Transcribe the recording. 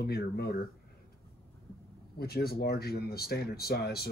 Motor, which is larger than the standard size. So